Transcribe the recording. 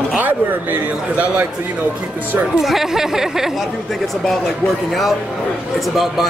I wear a medium because I like to, you know, keep the shirt tight. A lot of people think it's about like working out. It's about buying.